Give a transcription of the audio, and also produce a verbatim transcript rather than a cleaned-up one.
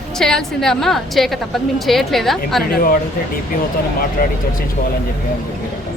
చేయాల్సిందే అమ్మా, చేయక తప్పదు, మేము చేయట్లేదా అని అన్నారు. ఎంపీడీఓ అడిగితే డిపిఓతో మాట్లాడి చర్చించుకోవాలని చెప్పి అని చెప్పారట.